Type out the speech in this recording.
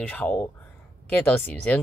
儲，跟住到時唔小心。